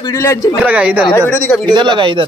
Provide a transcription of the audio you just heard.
लगा इधर, इधर, इधर लगा, इधर।